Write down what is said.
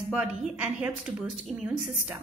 Body and helps to boost immune system.